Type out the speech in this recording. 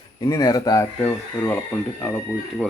ഇനി നേരെ താഴത്തെ ഒരു വളപ്പുണ്ട്, അവിടെ പോയിട്ട്.